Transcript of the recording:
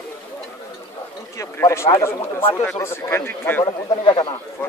उनकी अपग्रेडेशन की ज़रूरत है, so that the secondary care for.